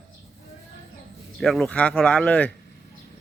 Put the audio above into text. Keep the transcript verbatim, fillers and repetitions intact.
เรียกลูกค้าเข้าร้านเลย